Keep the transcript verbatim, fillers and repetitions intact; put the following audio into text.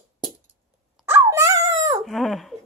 Oh no!